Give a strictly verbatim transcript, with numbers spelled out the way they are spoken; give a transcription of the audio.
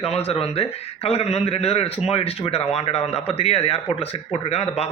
Kamal sir வந்து கனல்கண்ணன் வந்து ரெண்டு பேரும் சும்மா இடிச்சுட்டு போயிட்டார் வாண்டடாக வந்து. அப்போ தெரியாது ஏர்போர்ட்டில் செட் போட்டிருக்காங்க, அதை பார்க்க.